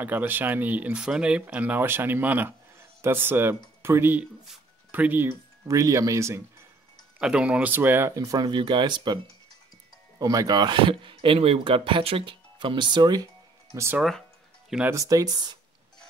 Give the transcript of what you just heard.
I got a shiny Infernape and now a shiny Munna. That's pretty, pretty, really amazing. I don't want to swear in front of you guys, but oh my god. Anyway, we got Patrick from Missouri, United States.